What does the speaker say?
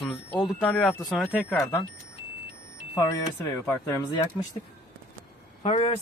Olduktan bir hafta sonra tekrardan far uyarısı ve parklarımızı yakmıştık. Far uyarısı